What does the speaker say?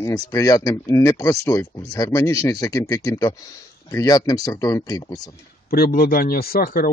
С приятным, непростой вкус, гармоничный, с таким каким-то приятным сортовым привкусом. Преобладание сахара.